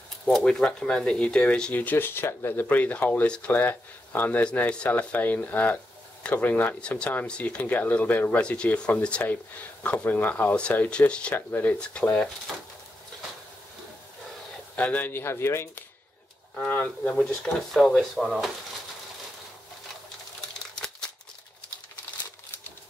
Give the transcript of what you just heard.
What we'd recommend that you do is you just check that the breather hole is clear and there's no cellophane covering that. Sometimes you can get a little bit of residue from the tape covering that hole, so just check that it's clear. And then you have your ink, and then we're just going to fill this one up.